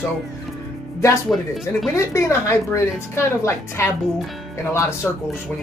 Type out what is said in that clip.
So that's what it is. And with it being a hybrid, it's kind of like taboo in a lot of circles when